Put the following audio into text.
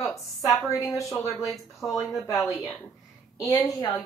Separating the shoulder blades, pulling the belly in. Inhale,